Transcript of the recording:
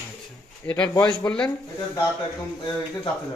আচ্ছা, এটার বয়স বললেন? এটা দাঁত একদম, এটা দাঁতে যাবে।